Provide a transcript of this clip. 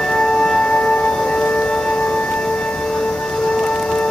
(no speech)